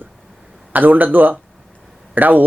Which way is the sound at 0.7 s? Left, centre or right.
Right.